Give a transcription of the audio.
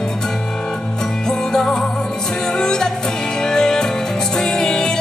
Hold on to that feeling. Street.